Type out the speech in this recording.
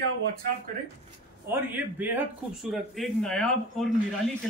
या व्हाट्सएप करें। और ये बेहद खूबसूरत एक नायाब और निराली।